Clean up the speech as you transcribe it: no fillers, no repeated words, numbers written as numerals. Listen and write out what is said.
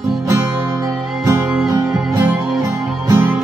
(no speech)